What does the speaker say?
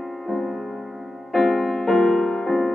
(no speech)